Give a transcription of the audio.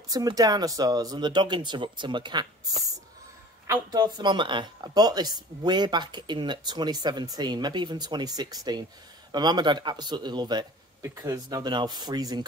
With dinosaurs and the dog interrupting with cats. Outdoor thermometer. I bought this way back in 2017, maybe even 2016. My mum and dad absolutely love it because now they're now freezing.